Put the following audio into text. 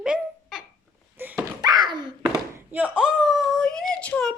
Ben... Ya aa, yine çarptı.